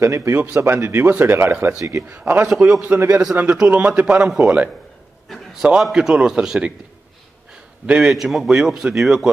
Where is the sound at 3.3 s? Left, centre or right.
Right.